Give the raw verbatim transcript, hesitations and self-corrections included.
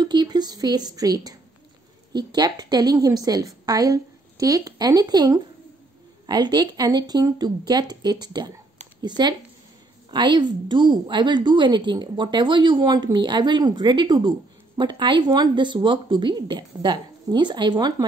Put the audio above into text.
To keep his face straight, he kept telling himself, I'll take anything, I'll take anything to get it done. He said, I do, I will do anything, whatever you want me, I will be ready to do, but I want this work to be done. Means I want my